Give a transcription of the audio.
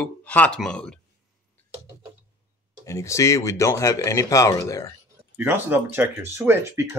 Hot mode. And you can see we don't have any power there. You can also double check your switch because